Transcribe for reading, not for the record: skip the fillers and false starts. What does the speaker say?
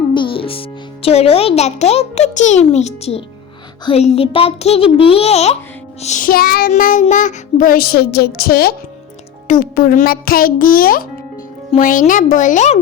বিষ, চড়ুই ডাকে কিচিরমিচির। হলদি পাখির বিয়ে, শিয়াল মামা বসে গেছে টুপুর মাথায় দিয়ে। ময়না বলে।